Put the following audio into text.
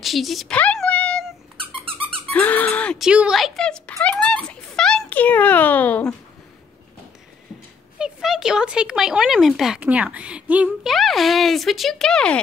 Cheesy's penguin. Do you like this penguin? Say thank you. Say thank you. I'll take my ornament back now. Yes, what'd you get?